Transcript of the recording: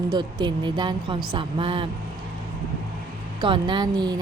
โดดเด่นในด้านความสามารถ ก่อนหน้านี้